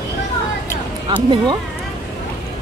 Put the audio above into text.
안 매워?